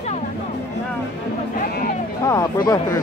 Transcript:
Ah, pues va a.